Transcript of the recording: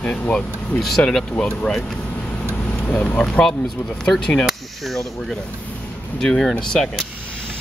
Well, we've set it up to weld it right. Our problem is with the 13-ounce material that we're going to do here in a second.